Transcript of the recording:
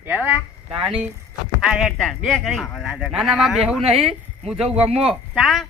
એવા? તાની. હા, હેડ તાણ. બે કરી. ના ના, માં બેહવું નહીં, હું જઉં ગમો. ચા.